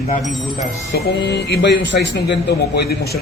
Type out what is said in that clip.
Ang daming butas. So kung iba yung size ng ganito mo, pwede mo siyang